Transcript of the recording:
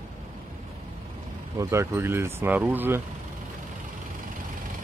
Вот так выглядит снаружи.